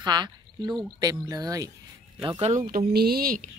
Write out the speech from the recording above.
คะ ลูกเต็มเลย แล้วก็ลูกตรงนี้